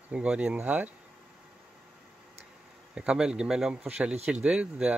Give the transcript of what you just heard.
Som går inn her. Jeg kan velge mellom forskjellige kilder. Det